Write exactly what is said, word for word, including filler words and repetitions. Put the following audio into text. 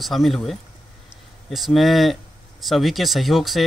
शामिल हुए। इसमें सभी के सहयोग से।